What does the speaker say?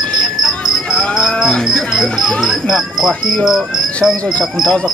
Na kwa hiyo chanzo cha kumtawaza.